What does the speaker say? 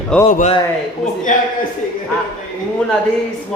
ઓ ભાઈ, હું નથી.